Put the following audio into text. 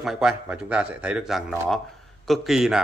Máy quay và chúng ta sẽ thấy được rằng nó cực kỳ là.